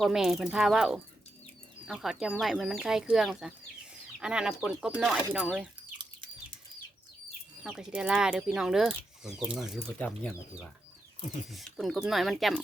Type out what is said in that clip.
พ่อแม่เพิ่นพาเว้า เอาเขาจำไว้มันคลายเครื่องซะ อันนั้นน่ะปนกบน้อยพี่น้องเอ้ย เอากระชิเดล่าเด้อพี่น้องเด้อ คนกลมน้อยคือประจำเนี่ยมาที่ว่า ปนกบน้อยมันจำ